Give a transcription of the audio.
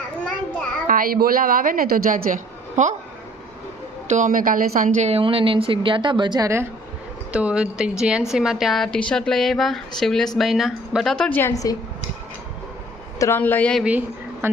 હા, એ બોલાવા આવે ને તો જાજે હો. તો અમે કાલે સાંજે હું ને નેન્સી ગયા હતા બજારે, તો તે જીએનસી માટે આ ટી શર્ટ લઈ આવ્યા શિવલેશભાઈના. બતાતો જીએનસી, ત્રણ લઈ આવી.